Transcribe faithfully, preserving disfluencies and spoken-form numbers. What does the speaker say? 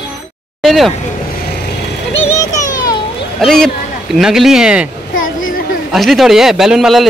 ले लो। अरे ये नकली है, असली थोड़ी है। बैलून वाला।